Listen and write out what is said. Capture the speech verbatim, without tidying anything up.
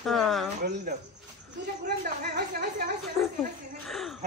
হ্যাঁ।